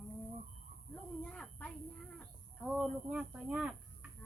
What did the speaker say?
ลุงยากไปยาก โอ้ลุกยากไปยาก